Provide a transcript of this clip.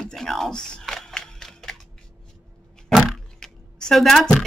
Anything else? So that's